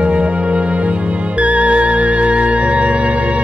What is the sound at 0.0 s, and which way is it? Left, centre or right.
Music, right.